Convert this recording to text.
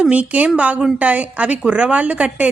మీకేం బాగుంటాయి, అవి కుర్రవాళ్లు కట్టే.